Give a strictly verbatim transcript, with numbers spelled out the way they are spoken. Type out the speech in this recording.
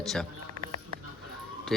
अच्छा।